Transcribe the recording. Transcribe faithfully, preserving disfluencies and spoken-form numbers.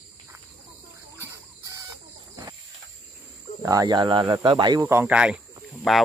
Rồi giờ là, là tới bẫy của con trai. Bao.